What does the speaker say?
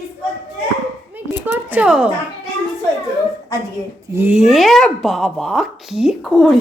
তুমি কি করছো? আজকে। এ বাবা, কি করি।